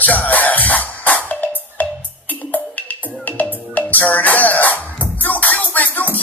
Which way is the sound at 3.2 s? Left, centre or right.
Left.